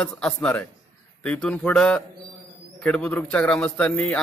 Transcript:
असणार आहे. तर इथून पुढं खेडबुद्रुकच्या ग्रामस्थांनी.